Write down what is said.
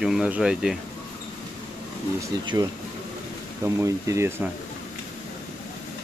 Умножайте, если что, кому интересно.